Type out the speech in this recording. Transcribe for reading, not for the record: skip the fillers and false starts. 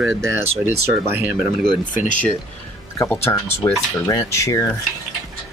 Thread that, so I did start it by hand, but I'm going to go ahead and finish it a couple turns with the wrench here.